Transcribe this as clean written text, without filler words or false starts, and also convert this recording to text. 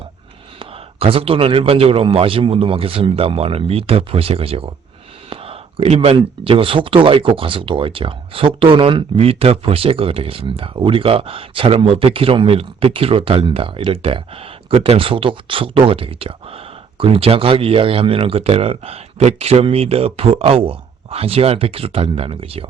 가속도는 일반적으로 뭐 아시는 분도 많겠습니다만 미터 per sec 제곱. 일반적으로 속도가 있고 가속도가 있죠. 속도는 미터 per sec가 되겠습니다. 우리가 차를 뭐 100km, 100km 달린다 이럴 때 그때는 속도가 되겠죠. 그럼 정확하게 이야기하면은 그때는 100km per hour, 1시간에 100km 달린다는 거죠.